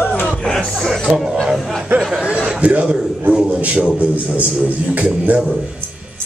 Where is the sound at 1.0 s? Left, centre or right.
Centre.